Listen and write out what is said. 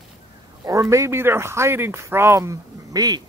Or maybe they're hiding from me.